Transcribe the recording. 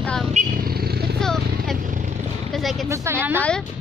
It's so heavy because like it's Basta nga na. Metal.